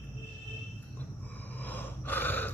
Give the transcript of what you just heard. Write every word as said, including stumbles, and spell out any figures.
(no speech)